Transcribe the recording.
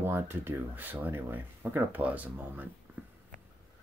Want to do. So anyway, we're going to pause a moment.